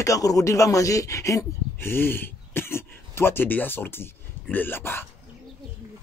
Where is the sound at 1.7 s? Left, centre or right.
Left.